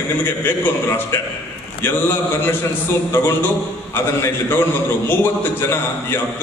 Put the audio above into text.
ನಿಮಗೆ ಬೇಕು ಅಂದ್ರು ಅಷ್ಟೇ. ಎಲ್ಲ ಪರ್ಮಿಷನ್ಸ್ ತಗೊಂಡು ಅದನ್ನ ಇಲ್ಲಿ ತಗೊಂಡು ಬಂದ್ರು. 30 ಜನ ಈ.